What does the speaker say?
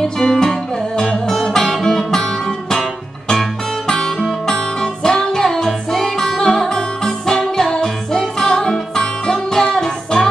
Some got 6 months, some got 6 months, some got a.